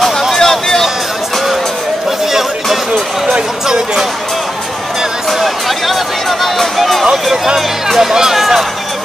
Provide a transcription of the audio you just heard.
안 돼요, 안 돼요. 홀딩해, 홀딩해. 점수, 멈춰, 멈춰. 다리 하나씩 일어나요. 마운트로 탑. 야, 마운트로 탑.